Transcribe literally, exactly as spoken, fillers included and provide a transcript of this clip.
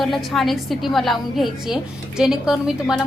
छान एक सिटी लावून घ्यायची आहे, जेणेकरून मी तुम्हाला.